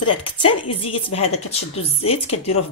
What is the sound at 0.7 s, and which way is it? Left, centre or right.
A woman's voice, centre.